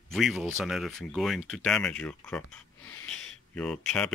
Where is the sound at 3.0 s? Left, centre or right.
Centre.